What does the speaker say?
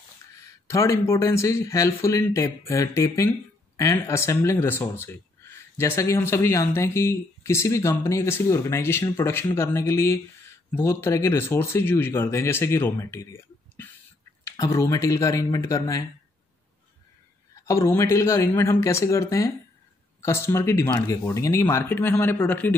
Third importance is helpful in tapping and assembling resources. जैसा कि हम सभी जानते हैं कि किसी भी कंपनी या किसी भी ऑर्गेनाइजेशन में प्रोडक्शन करने के लिए बहुत तरह के रिसोर्सेज यूज करते हैं, जैसे कि रॉ मटेरियल। अब रॉ मटेरियल का अरेंजमेंट करना है। अब रॉ मटेरियल का अरेंजमेंट हम कैसे करते हैं? कस्टमर की डिमांड के अकॉर्डिंग, यानी कि मार्केट में हमारे प्रोडक्ट की।